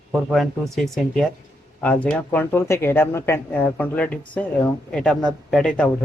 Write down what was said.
4.26 ampere. আর যেখানে control থেকে এটা আপনার কন্ট্রোলে ঢুকছে এবং এটা আপনার ব্যাটারিতে আউট।